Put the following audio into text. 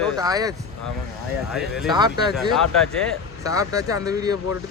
ஆயாச்சு. ஆமாங்க, ஆயாச்சு. சாப்பிட்டாச்சு. சாப்பிட்டாச்சு. சாப்பிட்டாச்சு. அந்த வீடியோ போட்டுட்டு.